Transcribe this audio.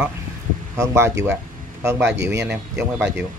Hơn 3 triệu bạc, hơn 3 triệu nha anh em, chứ không phải 3 triệu.